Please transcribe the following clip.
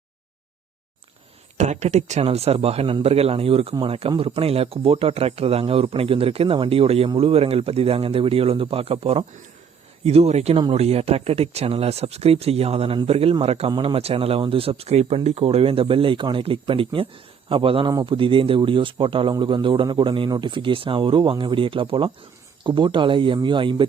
Tractor Tech channel சார்பாக நண்பர்கள் அனைவருக்கும் வணக்கம். விற்பனையில் குபோட்டா டிராக்டர் தாங்க விற்பனைக்கு வந்திருக்கு. இந்த வண்டியுடைய முழு விவரங்கள் பற்றி தாங்க இந்த வீடியோவில் வந்து பார்க்க போகிறோம். இது வரைக்கும் நம்மளுடைய டிராக்டர்டெக் சேனலை சப்ஸ்கிரைப் செய்யாத நண்பர்கள் மறக்காமல் நம்ம சேனலை வந்து சப்ஸ்கிரைப் பண்ணி கூடவே இந்த பெல் ஐக்கானை கிளிக் பண்ணிக்கங்க. அப்போ தான் நம்ம புதிதே இந்த வீடியோஸ் போட்டாலும் உங்களுக்கு வந்து உடனுக்குடனே நோட்டிஃபிகேஷனாக வரும். வாங்க வீடியோக்கில் போகலாம். குபோட்டாவில் MU.